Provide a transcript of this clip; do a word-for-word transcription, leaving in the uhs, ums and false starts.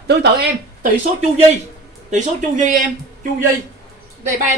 Tương tự em, tỷ số chu vi, tỷ số chu vi em, chu vi đây ba.